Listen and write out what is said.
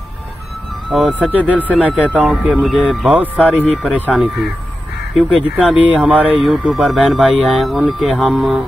और सच्चे दिल से मैं कहता हूँ कि मुझे बहुत सारी ही परेशानी थी, क्योंकि जितना भी हमारे यूट्यूबर बहन भाई हैं उनके हम।